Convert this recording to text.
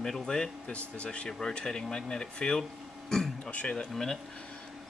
Middle there, there's actually a rotating magnetic field. I'll show you that in a minute.